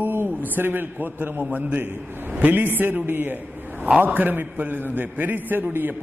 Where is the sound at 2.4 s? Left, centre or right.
Right.